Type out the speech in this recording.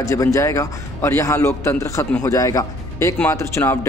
राज्य बन जाएगा और यहाँ लोकतंत्र खत्म हो जाएगा। एकमात्र चुनाव।